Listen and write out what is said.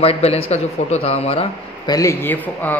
white balance का जो photo था हमारा, पहले ये